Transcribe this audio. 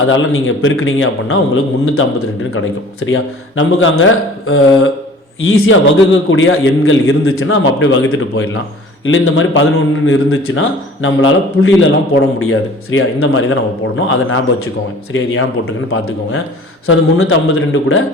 அதால் நீங்கள் பெருக்குனீங்க அப்படின்னா உங்களுக்கு 352ன்னு கிடைக்கும். சரியா? நமக்கு அங்கே ஈஸியாக வகுக்கக்கூடிய எண்கள் இருந்துச்சுன்னா நம்ம அப்படியே வகுத்துட்டு போயிடலாம். இல்லை இந்த மாதிரி 11ன்னு இருந்துச்சுன்னா நம்மளால் புள்ளியிலலாம் போட முடியாது. சரியா? இந்த மாதிரி தான் நம்ம போடணும். அதை ஞாபகம் வச்சுக்கோங்க. சரியா? இது ஏன் போட்டிருக்குன்னு பார்த்துக்கோங்க. ஸோ அந்த 352 கூட.